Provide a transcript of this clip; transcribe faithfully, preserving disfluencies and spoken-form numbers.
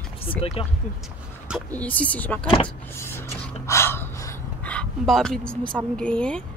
C'est ta carte? Ici, si j'ai ma carte. M pa anvi di nou sa m genyen.